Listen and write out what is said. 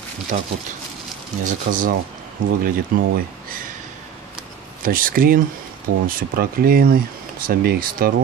Вот так вот я заказал. Выглядит новый тачскрин, полностью проклеенный с обеих сторон.